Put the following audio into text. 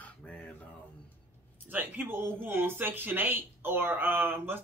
Man, It's like people who on Section 8 or what's